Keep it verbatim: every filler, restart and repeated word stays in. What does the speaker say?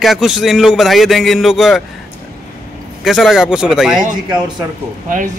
क्या कुछ इन लोग बधाई देंगे, इन लोग को कैसा लगा आपको, सो बताइए। जी का और सर को।